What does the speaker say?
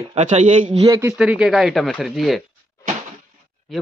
अच्छा, ये किस तरीके का आइटम है सर जी? ये?